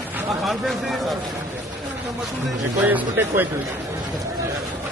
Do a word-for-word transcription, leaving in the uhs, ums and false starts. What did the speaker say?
ఎక్కువ చేసుకుంటే ఎక్కువ అవుతుంది.